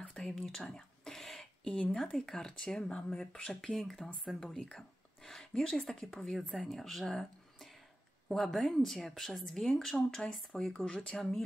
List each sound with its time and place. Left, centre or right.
0.2 s speech: centre
0.6 s a sound: centre
1.7 s speech: centre
2.0 s speech: centre